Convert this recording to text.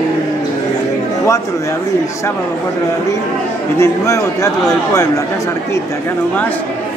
4 de abril, sábado 4 de abril, en el nuevo Teatro del Pueblo, acá cerquita, acá nomás.